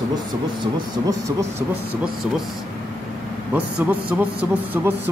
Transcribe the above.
بص بص بص بص بص بص بص بص بص بص بص بص بص.